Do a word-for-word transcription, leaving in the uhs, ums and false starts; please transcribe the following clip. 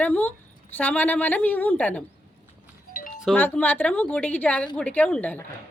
సమానమైన మేము ఉంటున్నాం. సో మాకు మాత్రము గుడికి జాగ గుడికే ఉండాలి.